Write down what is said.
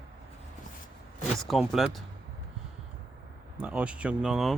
Jest komplet na oś ciągnoną.